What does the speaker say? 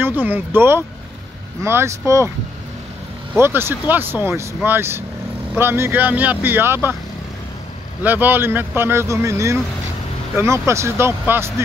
Do mundo. Dou, mas por outras situações. Mas para mim ganhar minha piaba, levar o alimento para a mesa dos meninos, eu não preciso dar um passo de